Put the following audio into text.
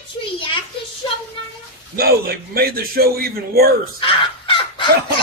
React show now? No, they made the show even worse.